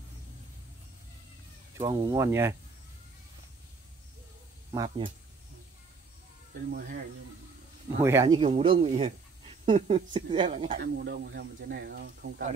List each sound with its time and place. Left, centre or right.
1.8 s speech: centre
4.7 s speech: centre
6.7 s speech: right
8.0 s speech: centre
10.8 s speech: right